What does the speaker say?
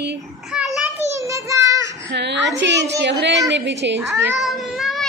हाँ चेंज किया, हुरैन ने भी चेंज किया।